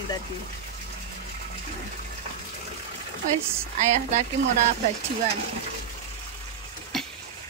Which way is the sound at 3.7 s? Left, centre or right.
Right.